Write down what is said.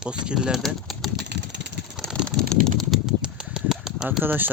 Bozkirlilerden. Arkadaşlar.